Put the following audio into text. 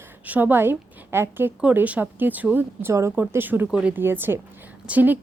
সবাই এক এক করে সব কিছু জড়ো করতে শুরু করে দিয়েছে। ঝিলিক।